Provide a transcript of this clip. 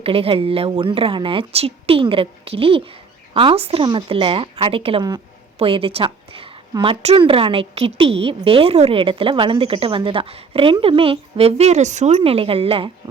கிளிகளில் ஒன்றான சிட்டிங்கிற கிளி ஆசிரமத்தில் அடைக்கலம் போயிடுச்சான். மற்றொன்றான கிட்டி வேறொரு இடத்துல வளர்ந்துக்கிட்டு வந்துதான். ரெண்டுமே வெவ்வேறு சூழ்நிலைகளில்.